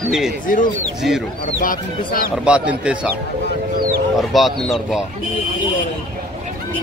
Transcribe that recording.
2 0 0 4 2 9 4 2 9 4 2 4.